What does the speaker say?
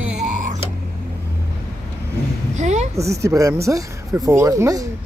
Hä? Das ist die Bremse für vorne.